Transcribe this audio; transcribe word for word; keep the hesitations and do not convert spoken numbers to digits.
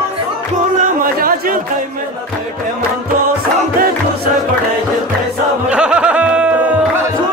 Kuna majajil kay mela te manto sante tu se pade jil.